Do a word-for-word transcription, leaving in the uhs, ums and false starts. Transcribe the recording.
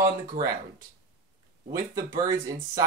On the ground, with the birds inside.